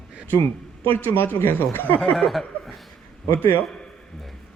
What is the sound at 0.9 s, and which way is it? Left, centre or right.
Speech, left.